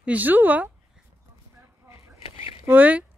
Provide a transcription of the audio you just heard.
Il joue, hein? Oui.